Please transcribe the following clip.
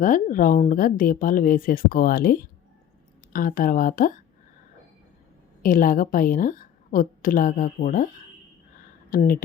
రౌండ్గా దీపాలు వేసేసుకోవాలి. ఆ తర్వాత ఇలాగ పైన ఒత్తులాగా కూడా అన్నిటి.